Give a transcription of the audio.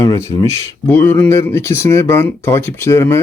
Üretilmiş. Bu ürünlerin ikisini ben takipçilerime